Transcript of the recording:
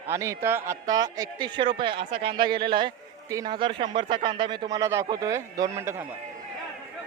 आणि इथं आत्ता 3100 रुपये असा कांदा गेलेला आहे. 3100चा कांदा मी तुम्हाला दाखवतोय. 2 मिनटं थांबा.